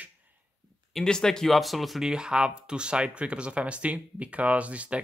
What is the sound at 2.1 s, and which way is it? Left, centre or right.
Speech, centre.